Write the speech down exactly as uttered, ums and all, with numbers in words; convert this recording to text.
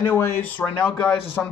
Anyways, right now, guys, it's time.